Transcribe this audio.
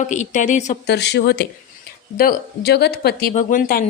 इत्यादी सप्तर्षी होते. जगतपती भगवंतांनी.